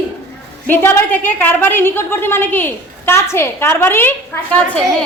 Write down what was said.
বিদ্যালয় থেকে কার বাড়ি নিকটবর্তী মানে কি? কাছে। কার বাড়ি কাছে। হ্যাঁ।